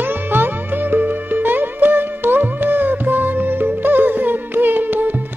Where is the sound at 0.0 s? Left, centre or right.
Right.